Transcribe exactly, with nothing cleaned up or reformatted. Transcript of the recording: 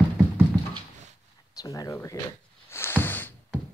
Turn that over here.